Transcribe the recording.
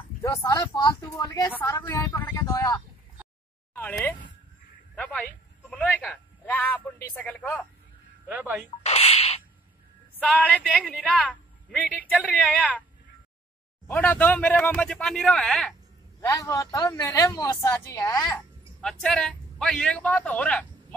जो साले फालतू बोल गए सारा को यहीं पकड़ के धोया। अरे रे भाई तुम लोग का रे बुंडी सकल को। रे भाई साले देख नहीं रहा, मीटिंग चल रही है यहाँ। ओड़ा तो मेरे मामा जापानी रहो है। रे वो तो मेरे मौसा जी हैं। अच्छा रे भाई एक बात और है।